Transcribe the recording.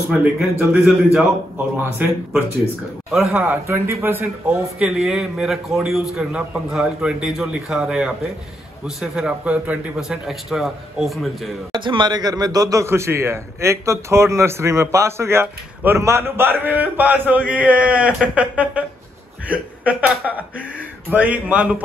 उसमें लिंक है, जल्दी जल्दी जाओ और वहां से परचेज करो। और हाँ, 20% ऑफ के लिए मेरा कोड यूज करना पंघाल 20 जो लिखा आ रहा है यहाँ पे, उससे फिर आपको 20% एक्स्ट्रा ऑफ मिल जाएगा। आज हमारे घर में दो दो खुशी है, एक तो थोर नर्सरी में पास हो गया और मानू 12वीं में पास हो गई है। भाई मानू।